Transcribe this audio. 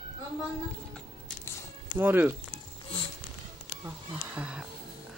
मऱ्यो।